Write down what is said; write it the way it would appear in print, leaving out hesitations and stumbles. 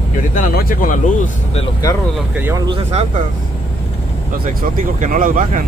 Y ahorita en la noche con la luz de los carros, los que llevan luces altas, los exóticos que no las bajan.